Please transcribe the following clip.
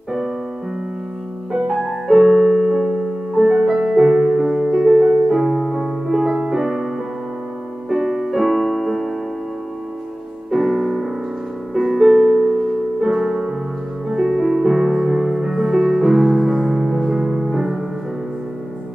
(no speech)